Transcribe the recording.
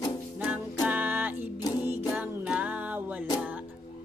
Ng kaibigang nawala.